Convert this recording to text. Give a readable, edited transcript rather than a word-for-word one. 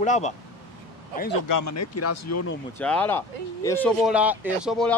Kulaba ayinza okugamba naye class y'ono omukyala esobola.